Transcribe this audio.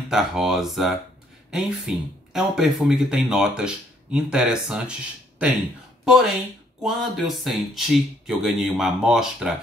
Rosa. Enfim, é um perfume que tem notas interessantes, tem. Porém, quando eu senti que eu ganhei uma amostra,